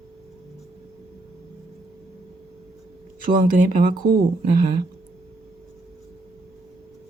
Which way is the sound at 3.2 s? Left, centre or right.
Right.